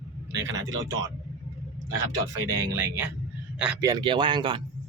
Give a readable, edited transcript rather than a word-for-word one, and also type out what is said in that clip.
ในขณะที่เราจอด นะครับ จอดไฟแดงอะไรอย่างเงี้ยอ่ะเปลี่ยนเกียร์ว่างก่อน